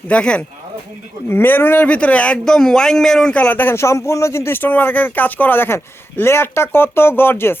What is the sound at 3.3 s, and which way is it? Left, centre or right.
Speech, left.